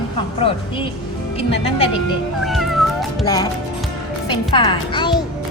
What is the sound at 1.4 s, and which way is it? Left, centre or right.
Speech, centre.